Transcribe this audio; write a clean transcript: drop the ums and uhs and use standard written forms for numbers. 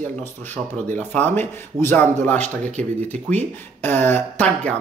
Al nostro sciopero della fame usando l'hashtag che vedete qui, taggando.